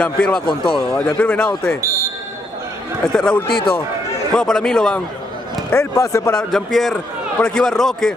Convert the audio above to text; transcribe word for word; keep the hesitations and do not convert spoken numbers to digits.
Jean-Pierre va con todo. Jean-Pierre Benaute. Este Raúl Tito. Juega para Milovan. El pase para Jean-Pierre. Por aquí va Roque.